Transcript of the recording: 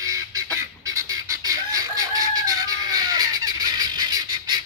(no speech)